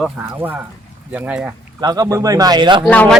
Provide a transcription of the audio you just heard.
หาว่ายังไงอะ เราก็มือใหม่ๆแล้ว เรามา